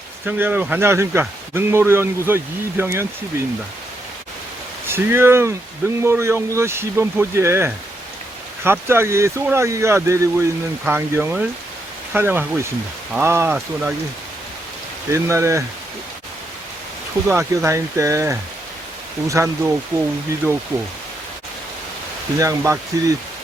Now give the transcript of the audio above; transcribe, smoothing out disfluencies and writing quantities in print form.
시청자 여러분 안녕하십니까. 능모루 연구소 이병현 TV입니다. 지금 능모루 연구소 시범포지에 갑자기 소나기가 내리고 있는 광경을 촬영하고 있습니다. 아, 소나기. 옛날에 초등학교 다닐 때 우산도 없고 우비도 없고 그냥 막 길이.